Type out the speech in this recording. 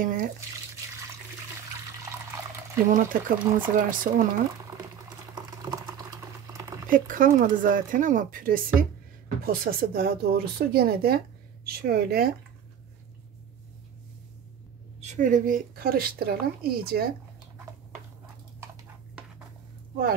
Limonata kabımız varsa ona. Pek kalmadı zaten ama püresi, posası daha doğrusu, gene de şöyle bir karıştıralım iyice.